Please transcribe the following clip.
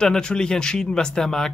Dann natürlich entschieden, was der Markt